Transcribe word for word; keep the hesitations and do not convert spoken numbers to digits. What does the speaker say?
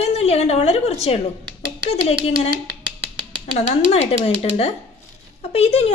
ഒന്നുമില്ല കണ്ടോ, വളരെ കുറച്ചേ ഉള്ളൂ. ഒക്കെ ഇതിലേക്ക് ഇങ്ങനെ കണ്ടോ നന്നായിട്ട് വീണിട്ടുണ്ട്. അപ്പോൾ ഇതിനി.